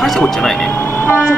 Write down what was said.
大したこっちゃないね。